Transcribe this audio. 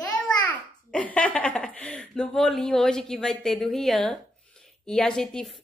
No bolinho hoje que vai ter do Rian. E a gente.